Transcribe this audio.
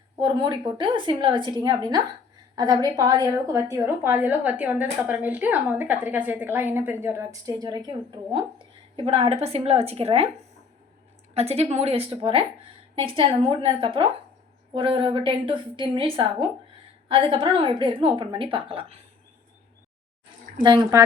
ஒரு மூடி போட்டு சிம்மில் வச்சிட்டிங்க அப்படின்னா அது அப்படியே பாதி அளவுக்கு வற்றி வரும். பாதி அளவுக்கு வற்றி வந்ததுக்கப்புறமேல்ட்டு நம்ம வந்து கத்திரிக்காய் சேர்த்துக்கலாம். எண்ணெய் பிரிஞ்சு வர்ற ஸ்டேஜ் வரைக்கும் விட்டுருவோம். இப்போ நான் அடுப்பை சிம்மில் வச்சுக்கிறேன். வச்சுட்டு மூடி வச்சுட்டு போகிறேன். நெக்ஸ்ட்டு அந்த மூடினதுக்கப்புறம் ஒரு ஒரு 10 to 15 minutes ஆகும். அதுக்கப்புறம் நம்ம எப்படி இருக்குன்னு ஓப்பன் பண்ணி பார்க்கலாம். இதாங்க.